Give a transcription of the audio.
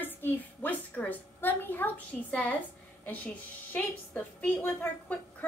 Frisky whiskers. Let me help, she says. And she shapes the feet with her quick.